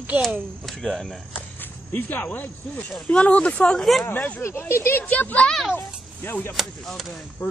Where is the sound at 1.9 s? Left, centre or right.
Left.